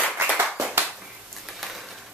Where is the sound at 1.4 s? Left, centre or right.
Centre.